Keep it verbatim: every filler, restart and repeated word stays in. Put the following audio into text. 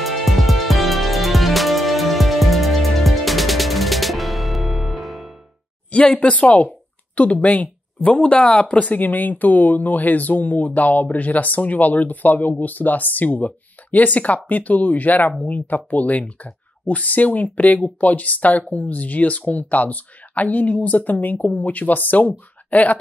E aí, pessoal, tudo bem? Vamos dar prosseguimento no resumo da obra Geração de Valor do Flávio Augusto da Silva. E esse capítulo gera muita polêmica. O seu emprego pode estar com os dias contados. Aí ele usa também como motivação é, até